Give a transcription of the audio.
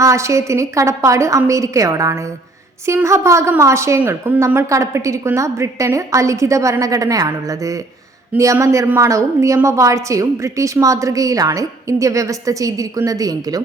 ആശയത്തിന് കടപ്പാട് അമേരിക്കയോടാണ്. സിംഹഭാഗം ആശയങ്ങൾക്കും നമ്മൾ കടപ്പെട്ടിരിക്കുന്ന ബ്രിട്ടന് അലിഖിത ഭരണഘടനയാണുള്ളത്. നിയമനിർമ്മാണവും നിയമവാഴ്ചയും ബ്രിട്ടീഷ് മാതൃകയിലാണ് ഇന്ത്യ വ്യവസ്ഥ ചെയ്തിരിക്കുന്നത് എങ്കിലും.